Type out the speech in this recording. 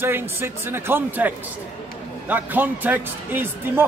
Saying sits in a context. That context is democracy.